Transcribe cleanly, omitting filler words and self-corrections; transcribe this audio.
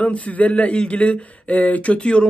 Sizlerle ilgili kötü yorum.